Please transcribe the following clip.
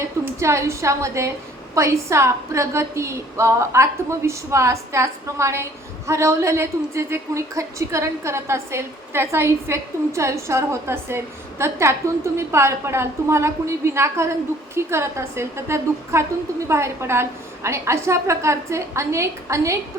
तुमच्या आयुष्यामध्ये पैसा, प्रगती, आत्मविश्वास, त्याचप्रमाणे हरवलेले तुमचे जे कुणी खच्चीकरण करत असेल त्याचा इफेक्ट तुमच्या आयुष्यावर होत असेल तर त्यातून तुम्ही पार पडाल. तुम्हाला कुणी विनाकारण दुःखी करत असेल तर त्या दुःखातून तुम्ही बाहेर पडाल. आणि अशा प्रकारचे अनेक अनेक.